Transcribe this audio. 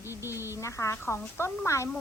ดีๆนะคะ ของต้นไม้ม